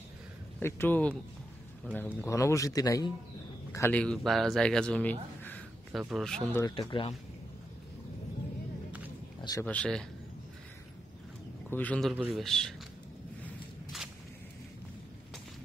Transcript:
একটু মানে ঘনবসতি নাই, খালি বা জায়গা জমি, তারপর সুন্দর একটা গ্রাম, আশেপাশে খুবই সুন্দর পরিবেশ।